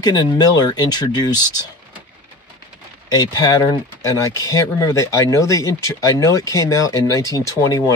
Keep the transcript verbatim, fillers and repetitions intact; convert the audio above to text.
And Miller introduced a pattern, and I can't remember. They I know they I know it came out in nineteen twenty-one.